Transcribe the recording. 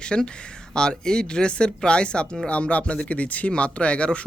আর এই ড্রেসের প্রাইস আমরা আপনাদেরকে দিচ্ছি মাত্র 1100।